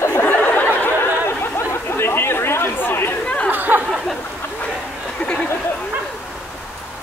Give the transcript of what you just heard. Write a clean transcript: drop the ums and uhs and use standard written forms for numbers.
The Hyatt Regency.